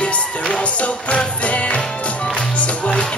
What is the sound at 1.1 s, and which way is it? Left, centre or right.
Music, left.